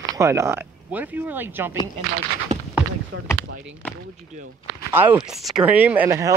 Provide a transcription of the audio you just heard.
Why not? What if you were like jumping and like it like started sliding? What would you do? I would scream and hell.